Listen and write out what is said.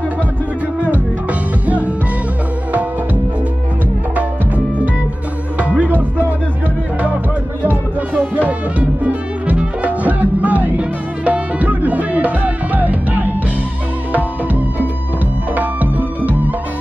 Back to the community. Yeah. We gonna start this good evening off right for y'all, if that's okay. Checkmate. Good to see you, Checkmate. Hey.